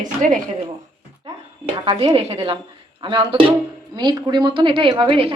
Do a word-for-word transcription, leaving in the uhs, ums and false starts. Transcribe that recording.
রেস্টে রেখে দেবো। ঢাকা দিয়ে রেখে দিলাম আমি অন্তত মিনিট কুড়ি মতন এটা এভাবে রেখে।